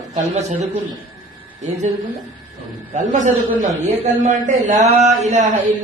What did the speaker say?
కల్మ చదువుకున్నాం. ఏం చదువుకున్నాం? కల్మ చదువుకున్నాం. ఏ కల్మ అంటే లా ఇలాహ.